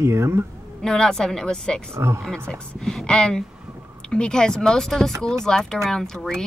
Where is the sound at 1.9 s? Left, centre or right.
Right.